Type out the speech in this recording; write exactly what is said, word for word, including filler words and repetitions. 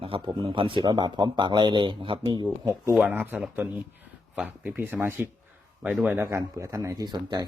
นะครับผม หนึ่งพันสี่ร้อย บาทพร้อมปากไลเลยนะครับมีอยู่ หก ตัวนะครับสำหรับตัวนี้ฝากพี่ๆสมาชิกไว้ด้วยแล้วกันเผื่อท่านไหนที่สนใจ